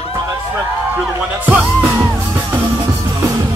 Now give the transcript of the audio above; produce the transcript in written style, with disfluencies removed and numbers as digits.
You're the one that slipped. You're the one that slipped.